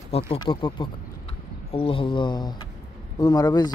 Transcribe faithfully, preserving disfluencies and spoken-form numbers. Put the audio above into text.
Bak bak bak bak bak. Allah Allah. Oğlum araba.